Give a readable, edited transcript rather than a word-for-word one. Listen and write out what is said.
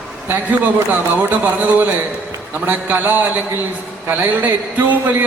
Thank you ബാബുട്ട. Babuttan പറഞ്ഞതുപോലെ നമ്മുടെ കല അല്ലെങ്കിൽ കലയുടെ ഏറ്റവും വലിയ